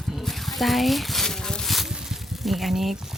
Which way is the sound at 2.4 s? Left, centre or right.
Centre.